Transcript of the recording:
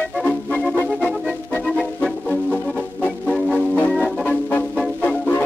(no speech)